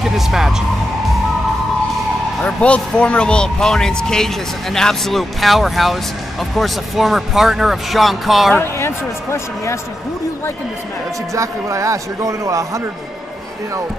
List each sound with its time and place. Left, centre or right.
0.0 s speech: centre
2.4 s speech: centre
8.5 s speech: left
11.3 s speech: right